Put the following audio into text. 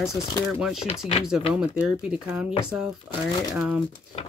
So Spirit wants you to use aromatherapy to calm yourself. All right.